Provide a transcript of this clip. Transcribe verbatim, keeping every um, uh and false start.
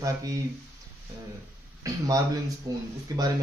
था कि marble and spoon, उसके बारे में।